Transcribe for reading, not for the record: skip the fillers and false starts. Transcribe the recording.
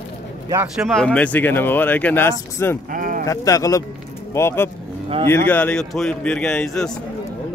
Yaxshimi? Bo'lmasiga nima bor aka, nasib qilsin. Katta qilib boqib, yilga haligi to'y berganingizni.